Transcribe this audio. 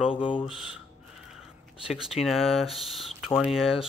Logos, 16S, 20S.